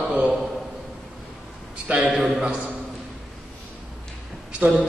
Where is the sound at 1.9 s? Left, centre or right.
Right.